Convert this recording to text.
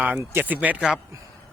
ณ 70 เมตรครับ